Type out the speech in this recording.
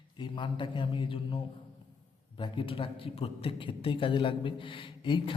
এই মানটাকে আমি এই জন্য ব্র্যাকেটে রাখছি, প্রত্যেক ক্ষেত্রেই কাজে লাগবে। এই।